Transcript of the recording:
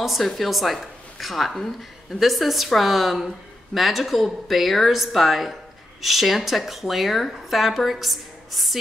Also feels like cotton. And this is from Magical Bears by Chanteclair Fabrics,